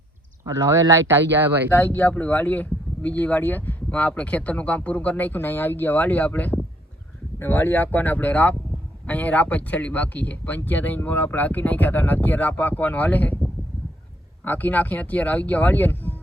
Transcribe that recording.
એટલે હવે લાઇટ આવી જાય ભાઈ. આવી ગયા આપણી વાડીએ, બીજી વાડીએ. આપણે ખેતરનું કામ પૂરું કરી નાખ્યું ને અહીંયા આવી ગયા વાડીએ આપણે. ને વાડી હાંકવાના આપણે રાપ, અહીંયા રાપ જ છેલ્લી બાકી છે. પંચાયત અહીં મોર આપણે હાંકી નાખ્યા હતા અને અત્યારે રાપ હાંકવાનું હાલે છે. હાંકી નાખીને અત્યારે આવી ગયા વાડીએ ને.